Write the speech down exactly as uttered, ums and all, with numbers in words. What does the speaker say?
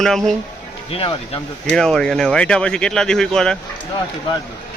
નામ શું? ઝીણાવારી, જામજોધ. ઝીણાવારી. અને વાઢ્યા પછી કેટલા દી હુકવા હતા? દસ થી બાર દિવસ.